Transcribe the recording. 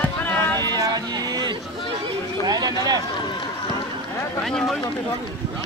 Nevadí, nevadí. Jedem, jedem. Není možný.